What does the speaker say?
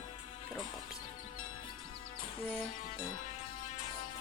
Robot. Ve.